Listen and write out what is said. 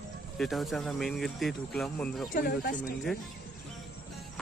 যেটা হচ্ছে আমরা মেন গেট দিয়ে ঢুকলাম বন্ধুরা, ওই হচ্ছে মেন গেট।